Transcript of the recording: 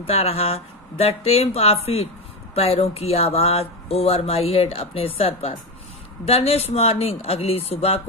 रहा, the tramp of feet, पैरों की आवाज, over my head, अपने सर पर। The next morning, अगली सुबह।